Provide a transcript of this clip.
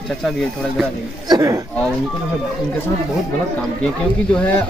चाचा भी है, थोड़ा इधर आ जाइए। और उनको जो है उनके साथ बहुत गलत काम किए, क्योंकि जो है।